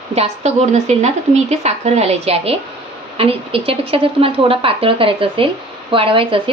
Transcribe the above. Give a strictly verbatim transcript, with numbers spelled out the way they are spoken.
जास्त गोड नसेल ना तर तुम्ही इथे साखर घालायची आहे. आणि याच्यापेक्षा जर तुम्हाला थोडा पातळ करायचं असेल, वाढवायचं असेल.